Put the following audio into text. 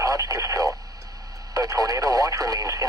Hotchkissville. A tornado watch remains in